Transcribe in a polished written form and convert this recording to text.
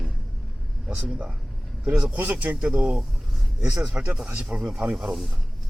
맞습니다. 그래서 고속 주행 때도 엑셀에서 밟 때도 다시 밟으면 반응이 바로 옵니다.